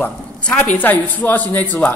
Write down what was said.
网，差别在于粗糙型内质网。